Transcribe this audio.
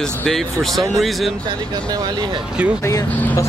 They, for some reason, क्यों?